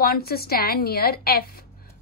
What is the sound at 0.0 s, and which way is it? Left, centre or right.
A woman's voice, left.